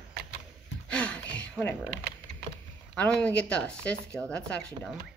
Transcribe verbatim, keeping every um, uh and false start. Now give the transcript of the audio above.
Okay, whatever. I don't even get the assist kill. That's actually dumb.